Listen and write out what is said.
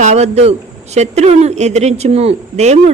కావద్దు, శత్రువును ఎదిరించుము. దేవుడు.